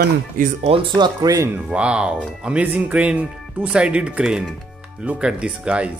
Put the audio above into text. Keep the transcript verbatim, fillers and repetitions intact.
One is also a crane. Wow, amazing crane, two-sided crane. Look at this, guys.